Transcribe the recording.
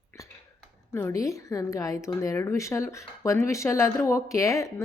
ನೋಡಿ, ನನಗೆ ಆಯಿತು. ಒಂದು ಎರಡು ವಿಷಲ್, ಒಂದು ವಿಷಲ್ ಆದರೂ ಓಕೆ.